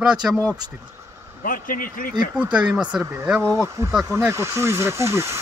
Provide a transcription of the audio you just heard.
Vraćamo opštini i Putevima Srbije. Evo ovog puta ako neko čuje iz Republike.